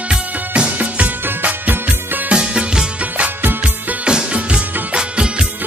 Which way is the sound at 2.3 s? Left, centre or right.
Centre.